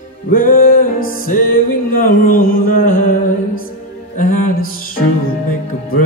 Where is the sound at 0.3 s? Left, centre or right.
Left.